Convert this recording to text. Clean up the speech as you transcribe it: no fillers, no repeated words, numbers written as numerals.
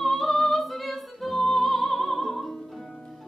Звезда.